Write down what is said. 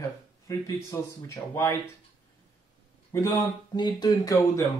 Have 3 pixels which are white. We don't need to encode them.